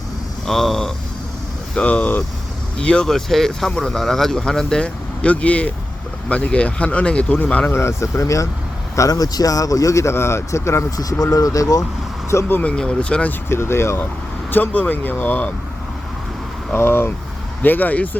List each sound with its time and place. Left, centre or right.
0.4 s speech: centre
1.7 s speech: centre
2.7 s speech: centre
5.2 s speech: left
7.7 s speech: left
10.9 s speech: left
12.3 s speech: left
12.5 s speech: centre
13.5 s speech: left
14.5 s speech: left
16.7 s speech: left